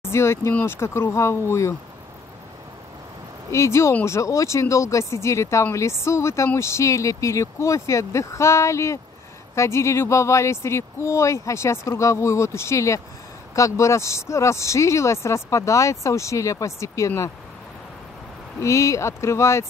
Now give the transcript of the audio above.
Сделать немножко круговую. Идем уже. Очень долго сидели там в лесу, в этом ущелье, пили кофе, отдыхали, ходили, любовались рекой. А сейчас круговую. Вот ущелье как бы расширилось, распадается ущелье постепенно. И открывается.